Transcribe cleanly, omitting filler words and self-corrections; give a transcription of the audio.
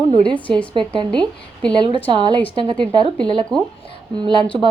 Noodles చేసి పెట్టండి. పిల్లలు కూడా చాలా ఇష్టంగా తింటారు. పిల్లలకు లంచ్.